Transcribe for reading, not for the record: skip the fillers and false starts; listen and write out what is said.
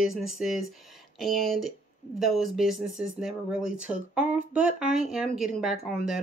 Businesses, and those businesses never really took off, but I am getting back on that.